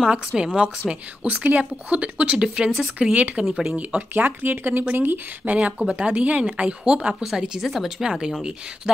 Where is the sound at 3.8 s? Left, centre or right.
Right.